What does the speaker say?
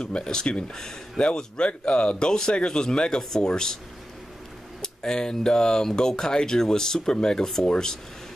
Excuse me. That was Goseigers was Mega Force, and Gokaiger was Super Mega Force.